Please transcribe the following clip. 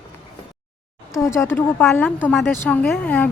তো যতটুকু পারলাম তোমাদের সঙ্গে।